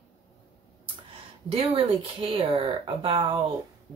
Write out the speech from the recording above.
Didn't really care about